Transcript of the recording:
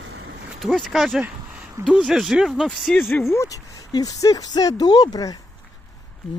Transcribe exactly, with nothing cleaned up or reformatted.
Хтось каже, дуже жирно всі живуть і всіх все добре.